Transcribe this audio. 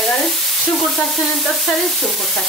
ሽንኩርታችንን ጠብሰን ሽንኩርታችንን።